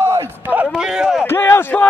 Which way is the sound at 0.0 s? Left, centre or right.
Right.